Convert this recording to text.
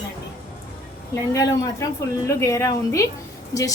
అండి. లెహంగాలో మాత్రం ఫుల్ గేరా ఉంది. జస్ట్.